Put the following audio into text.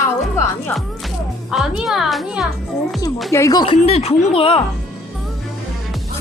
온 거 아니야. 아니야, 아니야. 혹시 뭐? 야, 이거 근데 좋은 거야.